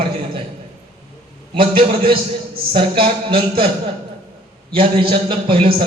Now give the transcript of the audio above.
फाळके देत आहे. मध्य प्रदेश सरकार नंतर या देशातलं पहिलं सरकार.